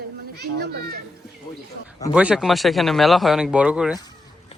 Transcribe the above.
বৈশাখ মাসে এখানে মেলা হয় অনেক বড় করে।